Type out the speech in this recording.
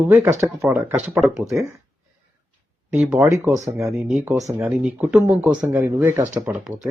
నువ్వే కష్టపడకపోతే, నీ బాడీ కోసం కానీ, నీ కోసం కానీ, నీ కుటుంబం కోసం కానీ నువ్వే కష్టపడకపోతే.